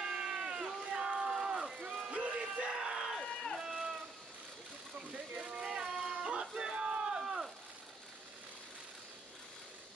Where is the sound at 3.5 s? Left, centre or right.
Centre.